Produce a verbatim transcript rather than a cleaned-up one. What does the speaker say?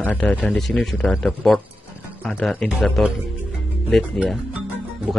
Ada, dan di sini sudah ada port, ada indikator L E D ya. Bukan.